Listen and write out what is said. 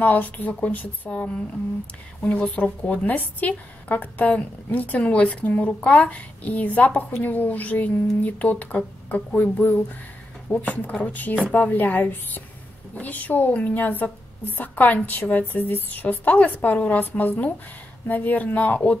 Знала, что закончится у него срок годности. Как-то не тянулась к нему рука, и запах у него уже не тот, какой был. В общем, короче, избавляюсь. Еще у меня заканчивается, здесь еще осталось, пару раз мазну, наверное, от